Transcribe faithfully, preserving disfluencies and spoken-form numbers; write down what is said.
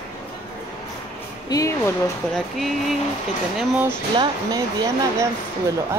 Y volvemos por aquí, que tenemos la mediana de anzuelo.